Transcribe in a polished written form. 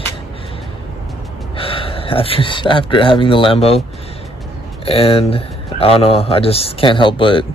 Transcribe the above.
After having the Lambo, and I don't know, I just can't help but